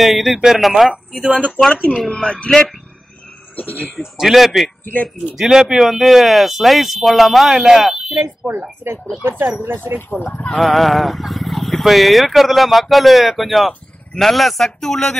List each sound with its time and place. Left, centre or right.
0.0 s speech: centre
1.7 s speech: centre
4.0 s speech: centre
8.1 s speech: right
9.9 s speech: left
10.6 s speech: centre